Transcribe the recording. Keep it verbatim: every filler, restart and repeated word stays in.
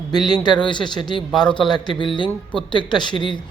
বিল্ডিংটা রয়েছে সেটি বারোতলা একটি বিল্ডিং। প্রত্যেকটা সিঁড়ির।